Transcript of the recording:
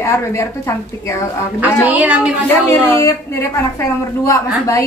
BBR tuh cantik ya. Amin, amin, Masya Dia Allah. Mirip mirip anak saya nomor 2, masih bayi.